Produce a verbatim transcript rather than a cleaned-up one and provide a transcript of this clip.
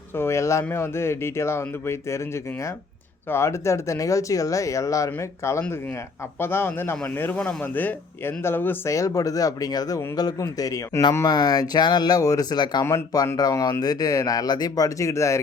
So எல்லாமே வந்து டீட்டெயிலாக வந்து போய் தெரிஞ்சுக்குங்க. ஸோ அடுத்தடுத்த நிகழ்ச்சிகளில் எல்லாருமே கலந்துக்குங்க. அப்போ தான் வந்து நம்ம நிறுவனம் வந்து எந்த அளவுக்கு செயல்படுது அப்படிங்கிறது உங்களுக்கும் தெரியும். நம்ம சேனலில் ஒரு சில கமெண்ட் பண்ணுறவங்க வந்துட்டு நான் எல்லாத்தையும் படிச்சுக்கிட்டு தான் இருக்கேன்.